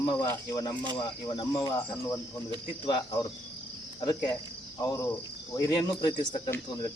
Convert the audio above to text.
ನಮ್ಮವ, ಇವ ನಮ್ಮವ, ಇವ ನಮ್ಮವ ಅನ್ನುವಂಥ ಒಂದು ವ್ಯಕ್ತಿತ್ವ ಅವ್ರದ್ದು. ಅದಕ್ಕೆ ಅವರು ವೈರಿಯನ್ನು ಪ್ರೀತಿಸ್ತಕ್ಕಂಥ ಒಂದು ವ್ಯಕ್ತಿ.